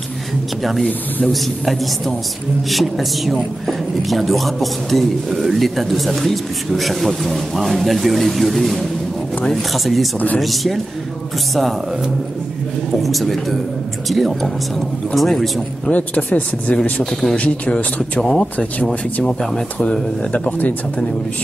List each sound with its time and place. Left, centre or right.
1.2 s speech: centre
13.0 s speech: centre
15.9 s speech: left
17.0 s speech: centre
17.4 s speech: left